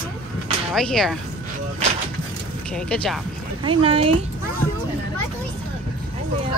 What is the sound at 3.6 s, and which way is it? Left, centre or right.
Speech, centre.